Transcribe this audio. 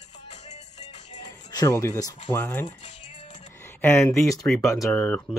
Sure, we'll do this one. And these three buttons are